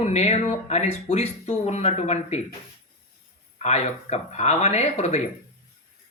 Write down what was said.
నేను అని స్ఫురిస్తూ ఉన్నటువంటి ఆ యొక్క భావనే హృదయం.